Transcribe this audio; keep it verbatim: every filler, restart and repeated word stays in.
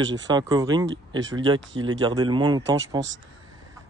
J'ai fait un covering et je suis le gars qui l'ai gardé le moins longtemps, je pense.